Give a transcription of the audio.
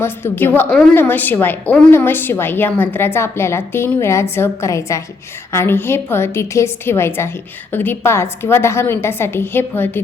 किंवा ओम नमः शिवाय, ओम नमः शिवाय या मंत्राचा आपल्याला 3 वेळा जप करायचा आहे आणि हे फळ तिथेच ठेवायचं आहे. अगदी 5 किंवा 10 मिनिटांसाठी हे फळ.